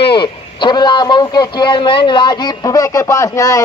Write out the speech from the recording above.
छिबरामऊ के चेयरमैन राजीव दुबे के पास न्याय।